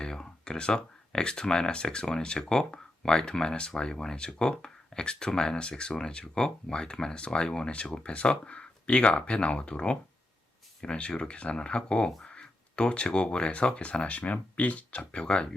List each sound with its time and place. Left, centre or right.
0.0 s speech: centre